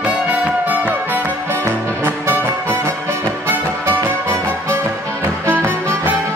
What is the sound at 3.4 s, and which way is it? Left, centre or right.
Music, right.